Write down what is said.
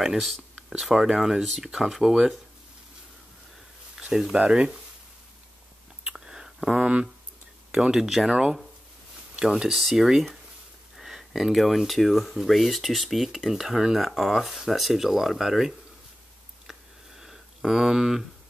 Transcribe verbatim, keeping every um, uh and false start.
Brightness as far down as you're comfortable with. Saves battery. Um, go into General, go into Siri, and go into Raise to Speak and turn that off. That saves a lot of battery. Um,